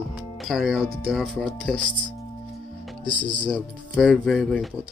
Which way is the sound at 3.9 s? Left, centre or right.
Centre.